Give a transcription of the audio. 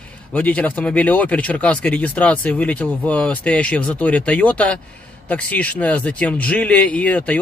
Водитель автомобиля «Опель» Черкасской регистрации вылетел в стоящее в заторе «Тойота» таксишная, затем «Джили» и «Тойота».